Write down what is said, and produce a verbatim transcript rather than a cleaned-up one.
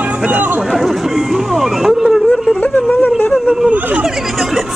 I don't even know what.